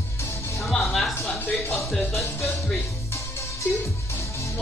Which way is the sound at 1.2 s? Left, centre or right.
Left.